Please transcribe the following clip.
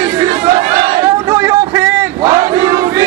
How do you feel? How do you feel?